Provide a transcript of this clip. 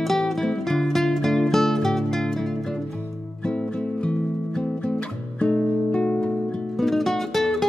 (no speech)